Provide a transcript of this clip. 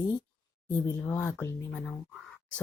ఈ బిల్వ ఆకుల్ని మనం.